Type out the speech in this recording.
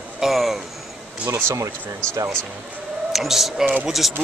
A little somewhat experienced Dallas. We'll just.